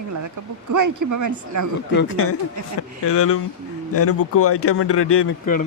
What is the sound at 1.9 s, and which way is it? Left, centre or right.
Speech, left.